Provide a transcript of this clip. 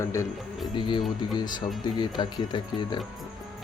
প্যান্ডেল, এদিকে ওদিকে সব দিকে তাকিয়ে তাকিয়ে দেখো।